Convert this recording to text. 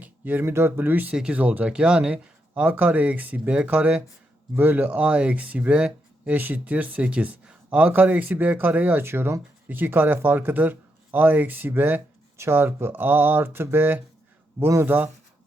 24 bölü 3 8 olacak. Yani a kare eksi b kare bölü a eksi b eşittir 8. A kare eksi b kareyi açıyorum. 2 kare farkıdır. A eksi b çarpı a artı b. Bunu da